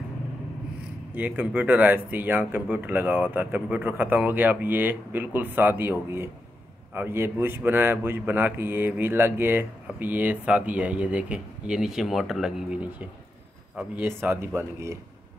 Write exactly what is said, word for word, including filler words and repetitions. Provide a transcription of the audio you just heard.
ये कंप्यूटराइज थी, यहाँ कंप्यूटर लगा हुआ था, कंप्यूटर ख़त्म हो गया। अब ये बिल्कुल सादी हो गई है। अब ये बुश बनाया, बुश बना के ये व्हील लग गए। अब ये सादी है, ये देखें, ये नीचे मोटर लगी हुई नीचे, अब ये सादी बन गई है।